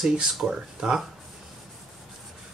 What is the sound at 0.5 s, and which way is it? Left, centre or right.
Speech, centre.